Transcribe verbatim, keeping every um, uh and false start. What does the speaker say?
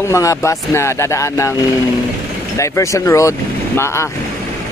Mga bus na dadaan ng Diversion Road, M A A.